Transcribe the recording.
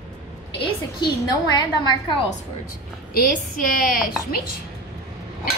Esse aqui não é da marca Oxford. Esse é Schmidt?